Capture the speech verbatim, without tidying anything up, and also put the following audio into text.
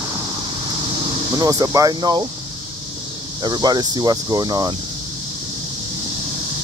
You know, so by now, everybody see what's going on.